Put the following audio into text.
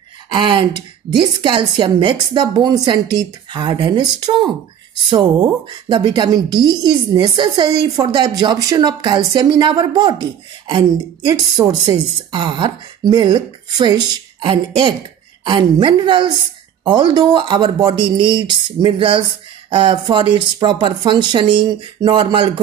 And this calcium makes the bones and teeth hard and strong. So, the vitamin D is necessary for the absorption of calcium in our body, and its sources are milk, fish and egg. And minerals, although our body needs minerals for its proper functioning, normal